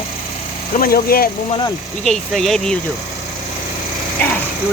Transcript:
그러면 여기에 보면은 이게 있어. 예비 유주.